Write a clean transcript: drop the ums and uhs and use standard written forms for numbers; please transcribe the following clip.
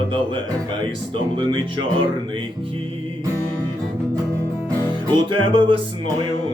Далека і стомлений чорний кіт. У тебе весною.